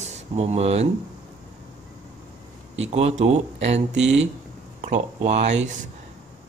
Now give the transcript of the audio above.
Moment equal to anti-clockwise.